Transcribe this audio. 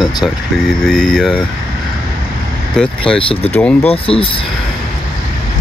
That's actually the birthplace of the Doornboschers.